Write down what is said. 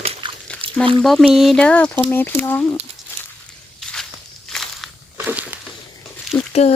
มันบ่มีเด้อพ่อแม่พี่น้อง อีเกอ